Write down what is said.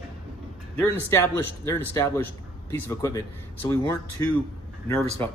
They're an established piece of equipment, so we weren't too nervous about